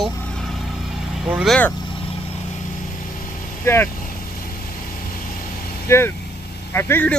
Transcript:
Over there. Yeah. I figured it.